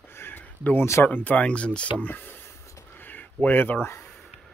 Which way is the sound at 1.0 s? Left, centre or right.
Left.